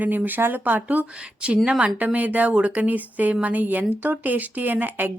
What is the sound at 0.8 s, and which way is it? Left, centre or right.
A woman's voice, right.